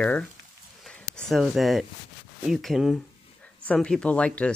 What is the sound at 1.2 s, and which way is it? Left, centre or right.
Speech, centre.